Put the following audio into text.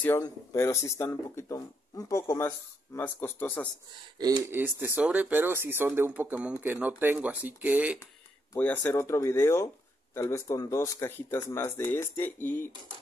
Pero sí están un poco más costosas este sobre, pero sí son de un Pokémon que no tengo, así que voy a hacer otro video, tal vez con dos cajitas más de este y